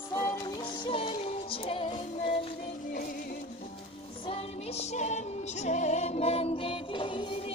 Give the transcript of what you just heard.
Sermişem çemendedir, sermişem çemendedir.